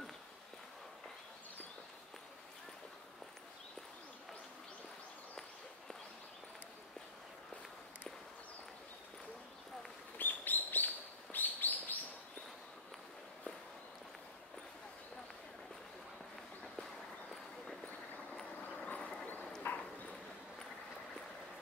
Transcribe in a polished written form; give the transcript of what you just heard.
(no speech)